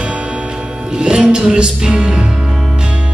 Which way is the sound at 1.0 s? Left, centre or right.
Right.